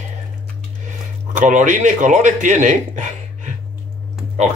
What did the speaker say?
Colorines, colores tiene.